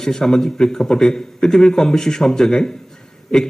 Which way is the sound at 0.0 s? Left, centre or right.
Centre.